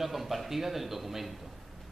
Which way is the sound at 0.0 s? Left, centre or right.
Centre.